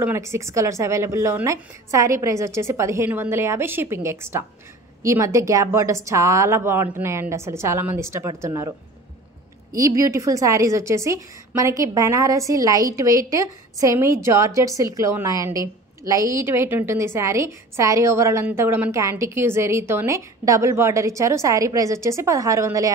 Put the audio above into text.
మనకి 6 కలర్స్ అవైలబుల్లో ఉన్నాయి. శారీ ప్రైస్ వచ్చేసి 1550, షిప్పింగ్ ఎక్స్ట్రా. ఈ మధ్య గ్యాప్ బార్డర్స్ చాలా బాగుంటున్నాయండి, అసలు చాలామంది ఇష్టపడుతున్నారు. ఈ బ్యూటిఫుల్ శారీస్ వచ్చేసి మనకి Banarasi light weight semi georgette సిల్క్లో ఉన్నాయండి. లైట్ వెయిట్ ఉంటుంది శారీ. శారీ ఓవరాల్ అంతా కూడా మనకి యాంటిక్యూ జెరీతోనే డబుల్ బార్డర్ ఇచ్చారు. శారీ ప్రైస్ వచ్చేసి 1650.